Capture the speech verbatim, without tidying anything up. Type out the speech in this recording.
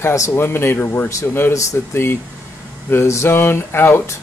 Pass eliminator works. You'll notice that the, the zone out.